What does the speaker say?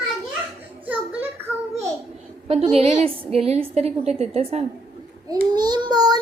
माझे सगळे खाऊ. पण तू गेलेलीस तरी कुठे ते तर सांग. मी.